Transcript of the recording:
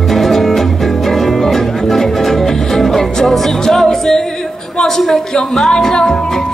Oh, Joseph, Joseph, won't you make your mind up?